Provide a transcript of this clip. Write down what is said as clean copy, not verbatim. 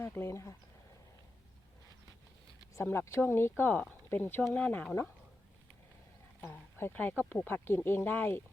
ากเลยนะคะ สำหรับช่วงนี้ก็เป็นช่วงหน้าหนาวเนาะ ใครๆก็ปลูกผักกินเองได้